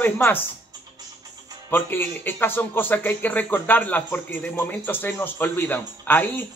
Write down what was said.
Vez más, porque estas son cosas que hay que recordarlas porque de momento se nos olvidan. Ahí.